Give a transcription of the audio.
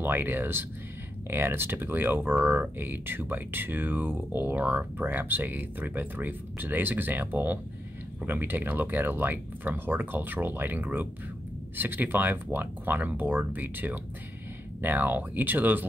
Light is, and it's typically over a 2x2 or perhaps a 3x3. Today's example, we're going to be taking a look at a light from Horticultural Lighting Group, 65 watt Quantum Board V2. Now, each of those